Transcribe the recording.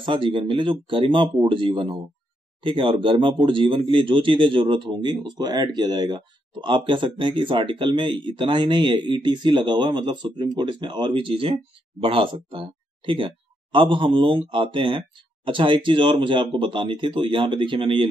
ऐसा जीवन मिले जो गरिमापूर्ण जीवन हो, ठीक है। और गरिमापूर्ण जीवन के लिए जो चीजें जरूरत होंगी उसको ऐड किया जाएगा। तो आप कह सकते हैं कि इस आर्टिकल में इतना ही नहीं है, ETC लगा हुआ है, मतलब सुप्रीम कोर्ट इसमें और भी चीजें बढ़ा सकता है, ठीक है। अब हम लोग आते हैं, अच्छा एक चीज और मुझे आपको बतानी थी, तो यहाँ पे देखिए मैंने ये